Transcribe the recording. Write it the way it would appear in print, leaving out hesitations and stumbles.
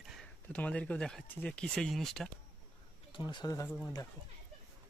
তো তোমাদেরকেও দেখাচ্ছি যে কী সেই জিনিসটা, তোমরা সাথে থাকো এবং দেখো।